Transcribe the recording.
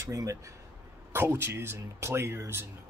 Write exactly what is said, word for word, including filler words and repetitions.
Scream at coaches and players and